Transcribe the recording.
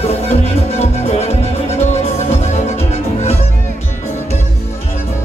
Primo querido.